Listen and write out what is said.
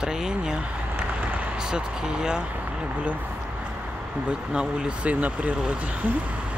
Настроение. Все-таки я люблю быть на улице и на природе.